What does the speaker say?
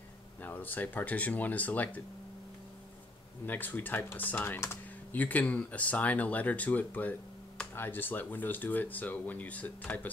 Now it'll say partition 1 is selected. Next we type assign. You can assign a letter to it, but I just let Windows do it. So when you type